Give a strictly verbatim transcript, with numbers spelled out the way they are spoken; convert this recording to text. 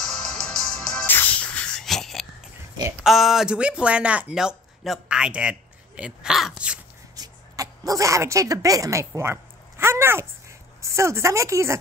Uh, did we plan that? Nope. Nope, I did. It, ha! I, looks like I haven't changed a bit in my form. How nice. So, does that mean I can use a